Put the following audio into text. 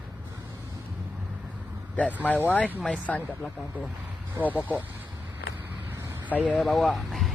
That's my wife, my son kat belakang tu. Oh, pokok. Saya bawa.